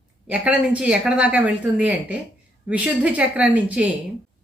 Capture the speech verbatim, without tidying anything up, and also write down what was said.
ఎక్కడ నుంచి ఎక్కడ దాకా వెళ్తుంది అంటే విశుద్ధి చక్రం నుంచి.